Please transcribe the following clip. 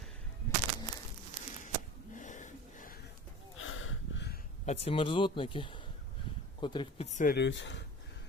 А ці мерзотники, котрих підселюють.